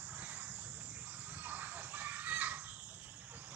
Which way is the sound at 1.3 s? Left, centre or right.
Right.